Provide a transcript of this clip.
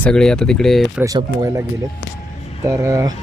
सगळे आता तिकडे फ्रेशअप व्हायला गेले. तर.